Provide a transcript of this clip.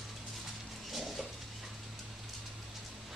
(no speech)